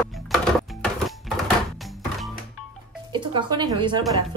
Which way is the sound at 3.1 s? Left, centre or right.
Centre.